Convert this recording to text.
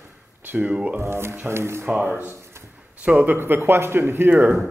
to Chinese cars. So the question here